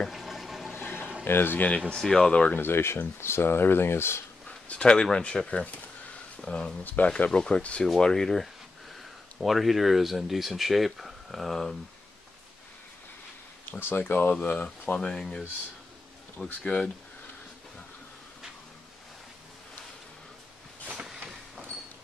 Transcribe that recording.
And as again, you can see all the organization. So everything is, it's a tightly run ship here. Let's back up real quick to see the water heater. Water heater is in decent shape. Looks like all the plumbing looks good.